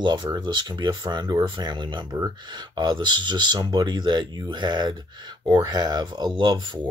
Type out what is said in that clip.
Lover. This can be a friend or a family member. This is just somebody that you had or have a love for.